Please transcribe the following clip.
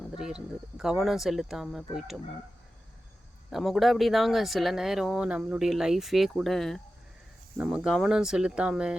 மாதிரி இருந்தது. கவனம் செலுத்தாமல் போயிட்டோமோ. நம்ம கூட அப்படிதாங்க. சில நேரம் நம்மளுடைய லைஃபே கூட நம்ம கவனம் செலுத்தாமல்.